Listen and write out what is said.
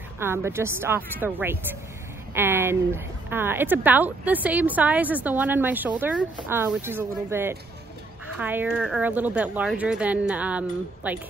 But just off to the right. And it's about the same size as the one on my shoulder, which is a little bit higher or a little bit larger than like